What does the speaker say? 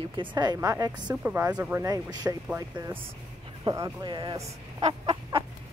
Mucus. Hey, my ex-supervisor Renee was shaped like this. Ugly ass.